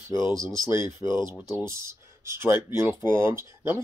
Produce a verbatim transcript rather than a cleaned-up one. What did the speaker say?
Fields and the slave fields with those striped uniforms. Now,